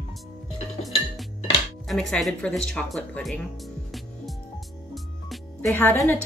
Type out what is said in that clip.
I'm excited for this chocolate pudding. They had an